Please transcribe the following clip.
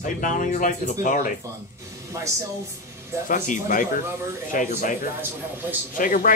Hey, Donnie, you're late to the party. Fun. Myself. Fuck you, Baker. Shaker Baker. Shaker Baker.